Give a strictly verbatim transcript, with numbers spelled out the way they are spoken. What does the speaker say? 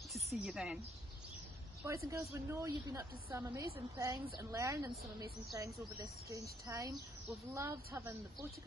To see you then. Boys and girls, we know you've been up to some amazing things and learning some amazing things over this strange time. We've loved having the photographs.